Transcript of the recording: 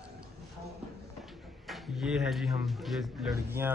ये है जी हम, ये लड़कियां।